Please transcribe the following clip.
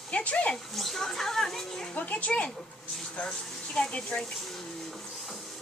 Get Trin. Go get Trin. She's thirsty. She got a good drink.